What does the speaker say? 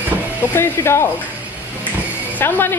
Go play with your dog. Someone.